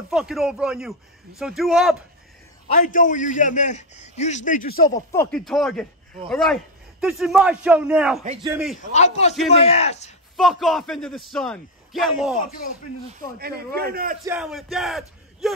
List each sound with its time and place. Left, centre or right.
0.1 s a man's voice: centre
2.7 s a man's voice: left
5.1 s a man's voice: centre
8.9 s a man's voice: left
10.3 s a man's voice: centre
13.4 s a man's voice: right
14.2 s a man's voice: centre